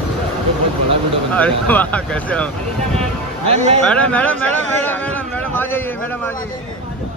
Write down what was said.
बहुत बड़ा वीडियो। अरे वाह, कैसे हो? Madam madam madam madam madam madam आ जाइए, मैडम आ जाइए।